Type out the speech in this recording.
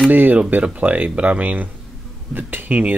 Little bit of play, but I mean the teeniest.